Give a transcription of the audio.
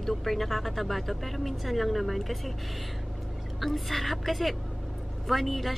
Duper nakakataba to. Pero minsan lang naman kasi ang sarap kasi vanilla.